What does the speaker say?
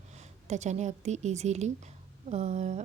त्याच्याने अगदी इझिली.